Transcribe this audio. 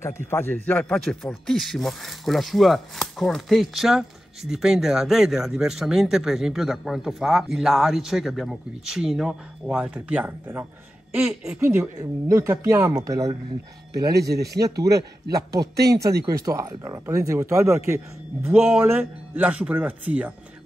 Catifage è fortissimo, con la sua corteccia si difende dalla dedera, diversamente per esempio da quanto fa il larice che abbiamo qui vicino o altre piante, no? E quindi noi capiamo per la legge delle segnature la potenza di questo albero, la potenza di questo albero che vuole la supremazia.